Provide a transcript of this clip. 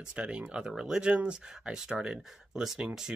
Studying other religions. I started listening to